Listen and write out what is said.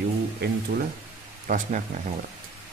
UN තුල ප්‍රශ්නයක් නෑ එහෙම කරත්.